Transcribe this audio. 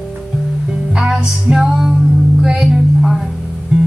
Ask no greater part.